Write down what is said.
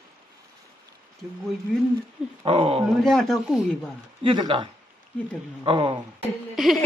Ti gui yun. Oh. Mung dia ta ku yi ba. Yi te ka. Yi te ka. Oh.